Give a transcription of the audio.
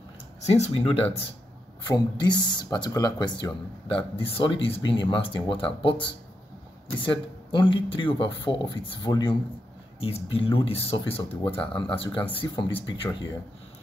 Since we know that from this particular question that the solid is being immersed in water, but they said only 3/4 of its volume is below the surface of the water. And as you can see from this picture here,